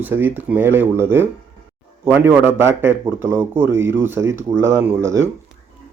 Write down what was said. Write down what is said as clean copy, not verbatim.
சதவீதத்துக்கு மேலே உள்ளது. வண்டியோட பேக் டயர் பொறுத்தளவுக்கு ஒரு 20% உள்ளதான் உள்ளது.